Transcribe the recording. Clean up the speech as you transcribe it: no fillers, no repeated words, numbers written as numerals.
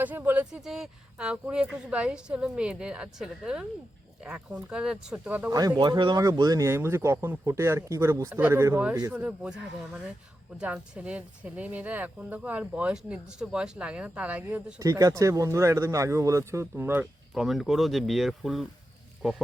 বলেছি যে 20, 21, 22 হলো মেয়েদের, আর ছেলেদের এখনকার সত্যি কথা বলতে আমি বয়সটা তোমাকে বলিনি, আমি বলছি কখন ফোটে আর কি করে বুঝতে পারে বের ফুল ফুটে গেছে। বয়স হলে বোঝা যায়, মানে যার ছেলে মেয়েরা এখন দেখো আর বয়স, নির্দিষ্ট বয়স লাগে না, তার আগে ওদের সব কাজ ঠিক আছে complete। বন্ধুরা, এটা তুমি আগেও বলেছো, তোমরা কমেন্ট করো যে বিয়ের ফুল কখন।